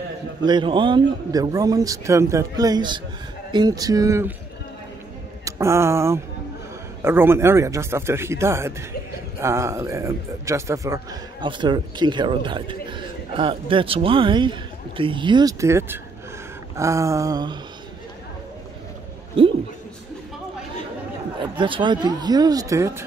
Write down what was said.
Later on, the Romans turned that place into a Roman area just after he died, just after King Herod died. That's why they used it. That's why they used it.